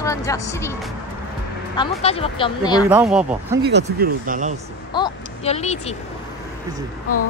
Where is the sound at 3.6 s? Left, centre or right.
Right.